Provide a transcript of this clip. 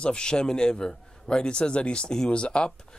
Of Shem and Ever, right? It says that he was up.